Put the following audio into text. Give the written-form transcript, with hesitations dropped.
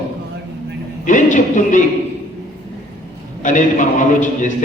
ఏం చెప్తుంది అనేది మనం ఆలోచన చేస్తే.